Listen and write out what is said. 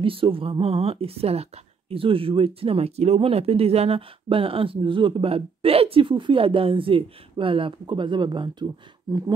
Biso vraiment esalaka, ezojoue ntina makila. Omona mpe nde eza na bana Anse Ndozo mpe babeti fufu ya danse. Voilà pourquoi baza babantu.